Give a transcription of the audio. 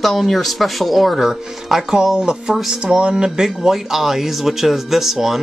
Down your special order. I call the first one Big White Eyes, which is this one.